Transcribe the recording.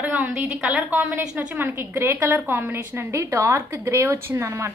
ఉంది. ఇది colour combination వచ్చి మనకి grey colour combination అండి. డార్క్ గ్రే వచ్చింది అనమాట.